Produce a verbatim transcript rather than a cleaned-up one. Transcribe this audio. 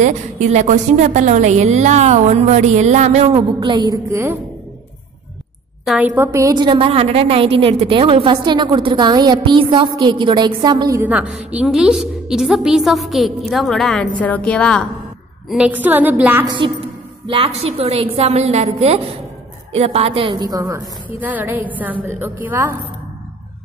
இதில் கொஸ்டின் பேப்பரில் உள்ள எல்லா ஒன் வேர்டு எல்லாமே உங்கள் புக்கில் இருக்குது. நான் இப்போ page number hundred and nineteen எடுத்துட்டேன். உங்களுக்கு ஃபர்ஸ்ட் என்ன கொடுத்துருக்காங்க? A piece of cake. இதோட எக்ஸாம்பிள் இதுதான். English, it is a piece of cake. இதான் உங்களோட ஆன்சர், ஓகேவா? நெக்ஸ்ட் வந்து black ship. Black ஷிப்போட example தான் இருக்குது. இதை பார்த்து எழுதிக்கோங்க. இதுதான் இதோட எக்ஸாம்பிள், ஓகேவா?